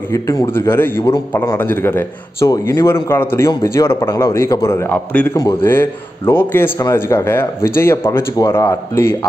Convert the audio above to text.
ஹிட்டும் கொடுத்துருக்காரு, இவரும் பலன் அடைஞ்சிருக்காரு. ஸோ இனிவரும் காலத்துலையும் விஜயோட படங்களை அவர் இயக்க போகிறாரு. அப்படி இருக்கும்போது லோகேஷ் கனகராஜுக்காக விஜயை பகச்சுக்குவாரா அட்லி?